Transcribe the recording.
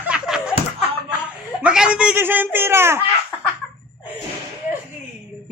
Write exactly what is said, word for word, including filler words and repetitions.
Magkano bigay sa'yo yung pera?